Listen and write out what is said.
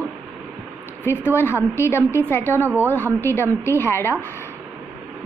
Fifth one, Humpty Dumpty sat on a wall. Humpty Dumpty had a